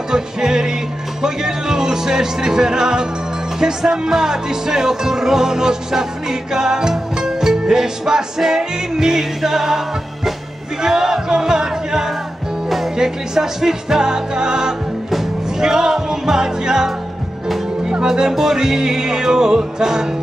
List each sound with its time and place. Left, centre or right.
0.1 s music: right
3.5 s speech: right
8.4 s music: centre
12.6 s music: centre
12.9 s music: right
18.0 s music: right